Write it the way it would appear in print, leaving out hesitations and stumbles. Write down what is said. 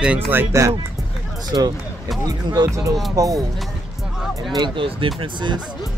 Things like that. So if we can go to those polls and make those differences,